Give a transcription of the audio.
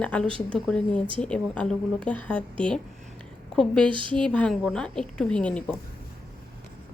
আলু সিদ্ধ করে নিয়েছি এবং আলুগুলোকে হাত দিয়ে খুব বেশি ভাঙবো না, একটু ভেঙে নিব।